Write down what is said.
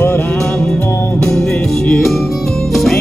What I'm wanting this year.